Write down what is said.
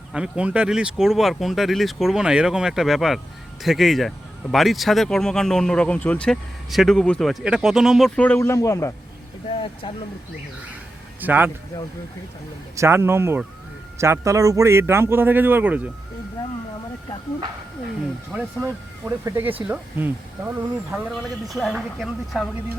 আমি কোনটা রিলিজ করব আর কোনটা রিলিজ করব না, এরকম একটা ব্যাপার থেকেই যায়। বাড়ির ছাদে কর্মকাণ্ড অন্যরকম চলছে, সেটুকু বুঝতে পারছি। এটা কত নম্বর ফ্লোরে উঠলাম গো আমরা? এটা 4 নম্বর ফ্লোর হবে। 4। গ্রাউন্ড ফ্লোর থেকে 4 নম্বর। 4 নম্বর, চারতলার উপরে এই ড্রাম কোথা থেকে জোগাড় করেছো? এই ড্রাম আমার এক কাকুর ওই ঝড়ের সময় পড়ে ফেটে গেছিল। তখন উনি ভাঙ্গারওয়ালাকে দিচ্ছিল, আমি যে কেন দিচ্ছে, আমাকে দিয়ে।